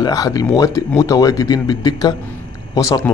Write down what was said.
أحد المتواجدين بالدكة وسط.